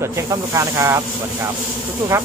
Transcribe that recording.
ตรวจเช็คซ่อมลูกค้านะครับ สวัสดีครับสู้ๆครับ